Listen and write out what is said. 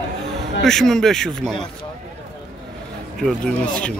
3500 manat. Gördüyünüz kimi.